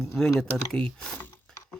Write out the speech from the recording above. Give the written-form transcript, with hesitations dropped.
Вигляд такий.